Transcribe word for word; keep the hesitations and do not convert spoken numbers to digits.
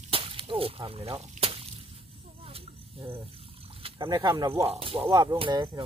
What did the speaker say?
โอ้คำเลยเนาะ เออ คำได้คำนะว่าว่าว่าลงเลยพี่น้อง.